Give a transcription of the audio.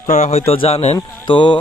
আপনারা হয়তো জানেন। তো।